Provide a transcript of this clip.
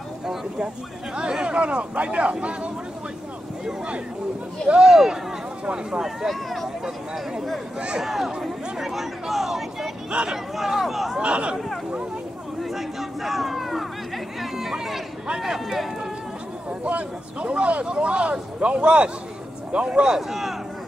Oh, that's In front of him, right there. Go! 25 seconds. It doesn't matter. Take your time. Right there. Don't rush, don't rush. Don't rush. Don't rush.